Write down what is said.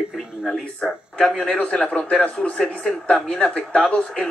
Criminaliza. Camioneros en la frontera sur se dicen también afectados en